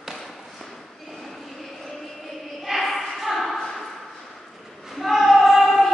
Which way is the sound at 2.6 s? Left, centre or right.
Centre.